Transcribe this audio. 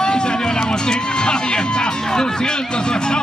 Y salió el Agustín, ahí está, luciendo su estado.